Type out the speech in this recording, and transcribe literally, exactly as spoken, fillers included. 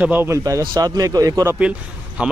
भाव मिल पाएगा। साथ में एक, एक और अपील, हम।